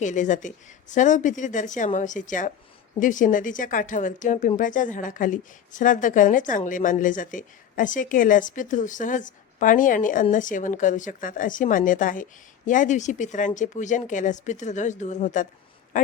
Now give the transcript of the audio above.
केले जाते. सर्व पितृदर्शी अमावस्येच्या दिवशी नदीच्या काठावर किंवा पिंपळाच्या झाडाखाली श्राद्ध करणे चांगले मानले जाते. असे केल्यास पितृ सहज पाणी आणि अन्न सेवन करू शकतात अशी मान्यता आहे. या दिवशी पितरांचे पूजन केल्यास पितृदोष दूर होतात.